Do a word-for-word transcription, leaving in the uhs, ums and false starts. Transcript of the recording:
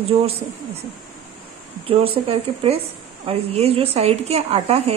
जोर से ऐसे जोर से करके प्रेस, और ये जो साइड के आटा है।